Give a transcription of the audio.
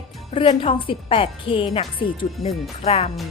เรือนทอง 18K หนัก 4.1 กรัม